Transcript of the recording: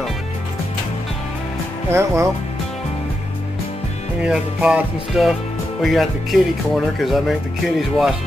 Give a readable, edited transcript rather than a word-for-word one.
Yeah, well, we got the pots and stuff. We got the kiddie corner because I make the kiddies wash the